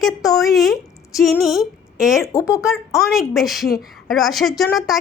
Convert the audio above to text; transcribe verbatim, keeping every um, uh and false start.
তৈরি চিনি এর উপকার অনেক বেশি। রসের জন্য।